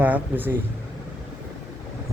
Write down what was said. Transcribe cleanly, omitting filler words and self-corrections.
ครับดูสิ